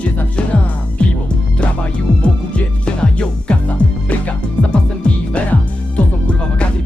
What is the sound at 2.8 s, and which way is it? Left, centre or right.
Music, left.